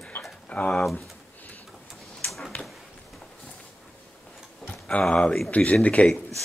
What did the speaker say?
Please indicate.